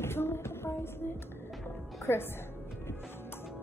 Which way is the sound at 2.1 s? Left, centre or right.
Left.